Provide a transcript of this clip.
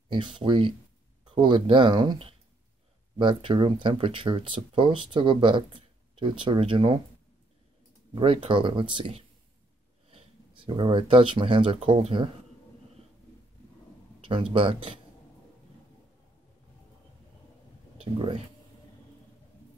If we cool it down back to room temperature, it's supposed to go back to its original gray color. Let's see. See, wherever I touch, my hands are cold here. Turns back to gray.